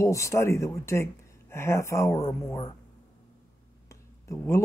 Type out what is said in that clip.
Whole study that would take a half hour or more. The